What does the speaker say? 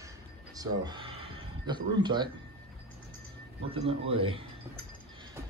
So, got the room tight, working that way.